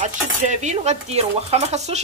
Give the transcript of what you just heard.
غتشد جافيل وغديرو، واخا ما خصوش.